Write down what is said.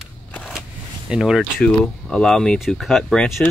in order to allow me to cut branches.